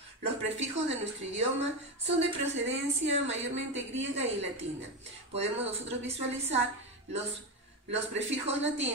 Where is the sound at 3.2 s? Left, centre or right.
Right.